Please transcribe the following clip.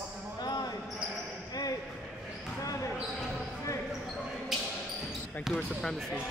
9, 8, 7, 6. Vancouver supremacy.